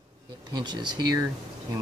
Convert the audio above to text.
It pinches here, and